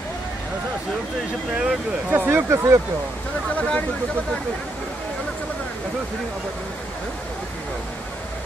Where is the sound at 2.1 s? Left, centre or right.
Right.